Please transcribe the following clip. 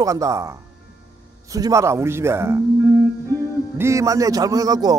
간다. 수지 마라 우리 집에. 니 만약에 잘못해갖고.